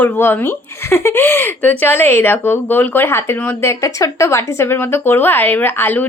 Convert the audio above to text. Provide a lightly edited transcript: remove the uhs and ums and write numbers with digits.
করবো আমি। তো চলো এই দেখো গোল করে হাতের মধ্যে একটা ছোট্ট বাটি শেপের মতো করবো। আর এবার আলু।